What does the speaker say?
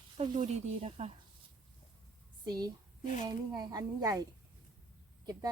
ต้องดูดีๆนะคะ สี นี่ไง นี่ไง อันนี้ใหญ่ เก็บได้